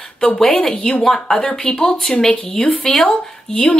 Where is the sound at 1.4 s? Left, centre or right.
Left.